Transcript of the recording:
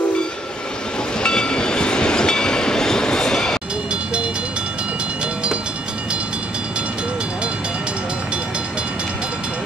(no speech)